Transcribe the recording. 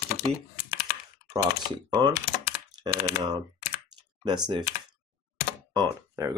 HTTP proxy on and netsniff on. There we go.